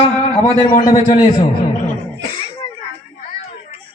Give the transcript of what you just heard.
আমাদের মণ্ডপে চলে এসো।